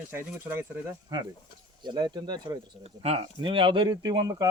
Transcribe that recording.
Sizing ಚಲೋ ಐತೆ sir ಇದು. ಹಾಂ ರೀ. ಎಲ್ಲ ಐತಿಂದ ಚಲೋ ಐತ್ರಿ ಸರ್ ಇದು. ಹಾಂ, ನೀವು ಯಾವುದೇ ರೀತಿ ಒಂದು.